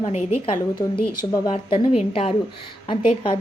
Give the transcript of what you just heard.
అనేది కలుగుతుంది. శుభవార్తను వింటారు. అంతేకాదు.